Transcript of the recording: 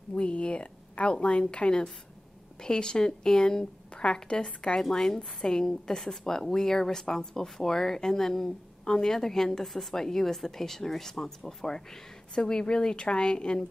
We outline kind of patient and practice guidelines saying this is what we are responsible for, and then on the other hand, this is what you as the patient are responsible for. So we really try and